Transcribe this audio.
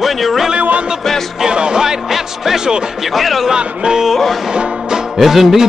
When you really want the best, get a white hat special. You get a lot more. It's indeed.